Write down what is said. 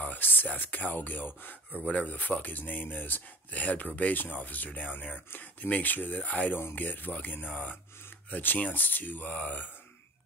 Seth Cowgill, or whatever the fuck his name is, the head probation officer down there, to make sure that I don't get fucking a chance to